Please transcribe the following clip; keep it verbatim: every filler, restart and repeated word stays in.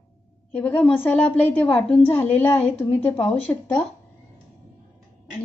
हे बघा, मसाला आपला इथे वाटून झालेला आहे, तुम्ही ते पाहू शकता. आणि